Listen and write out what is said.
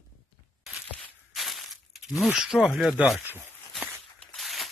Ну що, глядачу?